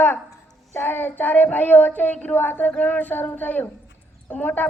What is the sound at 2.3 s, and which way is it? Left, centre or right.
A man's voice, left.